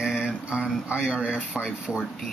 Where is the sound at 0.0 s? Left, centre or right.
Centre.